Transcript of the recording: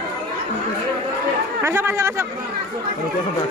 Masuk, masuk, masuk.